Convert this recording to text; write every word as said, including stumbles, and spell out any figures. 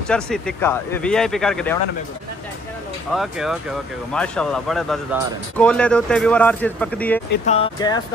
चरसी टिक्का ये V I P करके देवना ने मेरे को। Okay okay okay, माशाअल्लाह बड़े मजेदार हैं। कोले दे उत्ते व्यूअर हर चीज पकदी है। इत्थां गैस।